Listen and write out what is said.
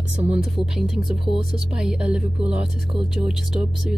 Some wonderful paintings of horses by a Liverpool artist called George Stubbs, who's